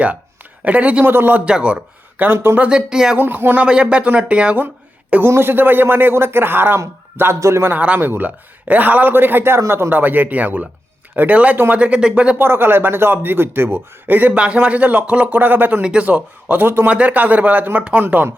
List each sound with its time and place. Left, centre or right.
0.6 s speech: right
1.0 s a man's voice: right
1.5 s speech: centre; by 2.6 s right
2.6 s speech: centre
3.2 s a man's voice: right
3.7 s speech: centre
5.3 s a man's voice: right
7.3 s a man's voice: right
7.6 s a man's voice: right
9.9 s speech: right
12.4 s a man's voice: right
14.3 s speech: centre
15.8 s speech: centre; by 16.9 s right
16.9 s speech: right